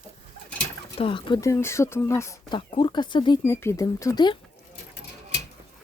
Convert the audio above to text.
Так, подивимось, що тут у нас. Так, курка сидить, не підемо туди.